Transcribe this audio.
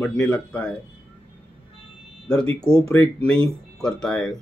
बढ़ने लगता है, दर्दी कोऑपरेट नहीं करता है।